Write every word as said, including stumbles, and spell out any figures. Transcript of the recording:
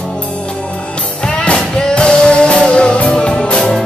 And you.